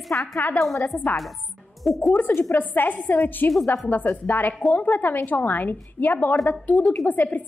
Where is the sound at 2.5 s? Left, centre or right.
Left.